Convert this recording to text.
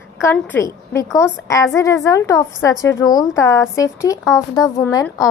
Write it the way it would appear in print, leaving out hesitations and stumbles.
Country, because as a result of such a rule, the safety of the women of